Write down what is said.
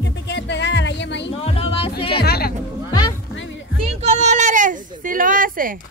Que te quede pegada la yema ahí. No lo va a hacer. Va. $5 si lo hace.